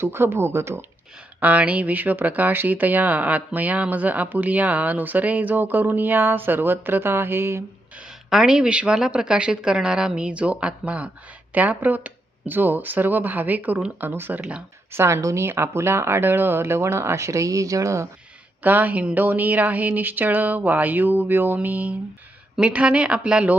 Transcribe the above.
सुख भोगतो. आणि विश्वप्रकाशितया आत्मया मज आपुलिया अनुसरे जो करुनिया सर्वत्र आहे. आणि विश्वाला प्रकाशित करणारा मी जो आत्मा त्याप्रत जो सर्व भावे करून अनुसरला. सांडुनी आपुला आडळ लवण आश्रयी जळ का हिंडोनी राहे निश्चळ वायू व्योमी. मिठाने आपला लोभ.